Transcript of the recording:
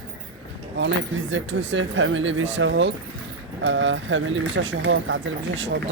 অনেক রিজেক্ট হয়েছে, family visa হোক, ফ্যামিলি ভিসা সহ কাজের ভিসা সব।